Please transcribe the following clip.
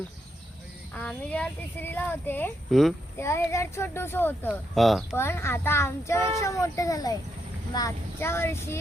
आम्ही जेव्हा तिसरीला होते तेव्हा हे झाड छोटूस होतं, पण आता आमच्यापेक्षा मोठं झालंय. मागच्या वर्षी.